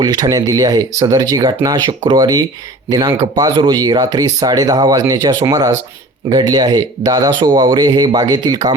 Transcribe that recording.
Police ठाण्यात दिली आहे. सदरची घटना शुक्रवारी दिनांक 5 रोजी रात्री 10:30 वाजण्याच्या सुमारास घडली आहे. दादासो वावरे हे बागेतील काम.